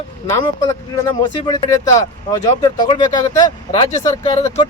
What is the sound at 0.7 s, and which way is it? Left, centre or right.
Speech, centre.